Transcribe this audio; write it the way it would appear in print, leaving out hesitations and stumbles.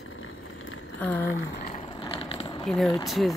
You know, to